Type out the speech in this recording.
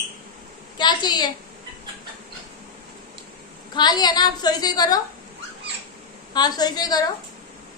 क्या चाहिए? खा लिया ना, आप सोई सोई करो। हाँ सोई सोई करो।